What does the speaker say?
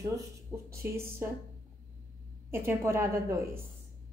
Justiça e temporada 2.